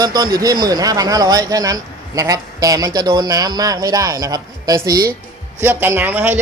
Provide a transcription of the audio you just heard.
ริ่มต้นอยู่ที่ 15,500 แค่นั้นนะครับ แต่มันจะโดนน้ำมากไม่ได้นะครับ แต่สีเคลือบกันน้ำไว้ให้